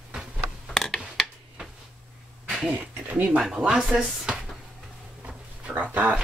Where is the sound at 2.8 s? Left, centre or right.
Right.